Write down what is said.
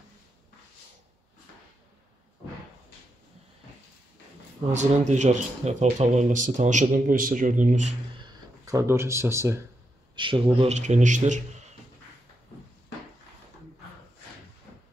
Mənzilin digər yataq otaqları ilə sizi tanış edim. Bu hissə gördüyünüz koridor hissəsi işıqlıdır, genişdir.